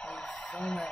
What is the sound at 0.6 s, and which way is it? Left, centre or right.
Speech, centre.